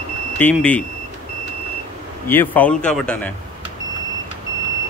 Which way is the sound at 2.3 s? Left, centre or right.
Centre.